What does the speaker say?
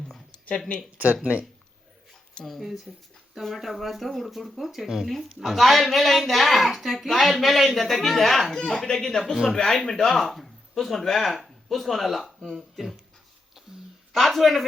చట్నీ. చట్నీ. టమాటా బాతు ఉడుకుడుకు చట్నీ. ఆ గాయాలు మేలైందా? గాయాలు మేలైందా? తగ్గిందా? నొప్పి తగ్గిందా? పూసుకుంటువా ఆయింట్మెంట్? పూసుకుంటువా? పూసుకోనాలా? తిను. తాత చూడండి.